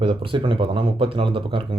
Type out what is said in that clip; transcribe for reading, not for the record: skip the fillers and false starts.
இப்போ இதை ப்ரொசீட் பண்ணி பார்த்தோம்னா 34 இந்த பக்கம் இருக்குங்க.